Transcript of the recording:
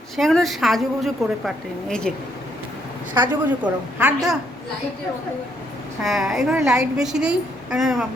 সেখানে সাজুগুজু করে পাঠিনি, এই যে সাজুগুজু করো, হাত দাও। হ্যাঁ, এখানে লাইট বেশি নেই।